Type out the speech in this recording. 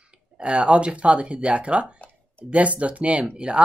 Object فاضي في الذاكرة، this.name إلى.